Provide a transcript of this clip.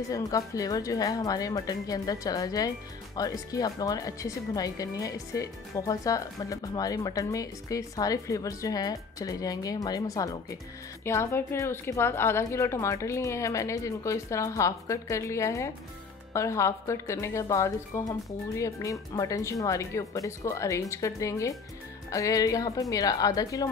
से उनका फ्लेवर जो है हमारे मटन के अंदर चला जाए। और इसकी आप लोगों ने अच्छे से भुनाई करनी है। इससे बहुत सा मतलब हमारे मटन में इसके सारे फ्लेवर्स जो हैं चले जाएंगे हमारे मसालों के। यहाँ पर फिर उसके बाद आधा किलो टमाटर लिए हैं मैंने, जिनको इस तरह हाफ़ कट कर लिया है। और हाफ़ कट करने के बाद इसको हम पूरी अपनी मटन शिनवारी के ऊपर इसको अरेंज कर देंगे। अगर यहाँ पर मेरा आधा किलो।